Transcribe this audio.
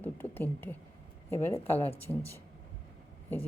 দুটো, তিনটে। এবারে কালার চেঞ্জ। এই যে।